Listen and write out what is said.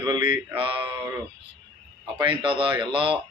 ಇದರಲ್ಲಿ ಅಪಾಯಿಂಟ್ ಆದ ಎಲ್ಲ.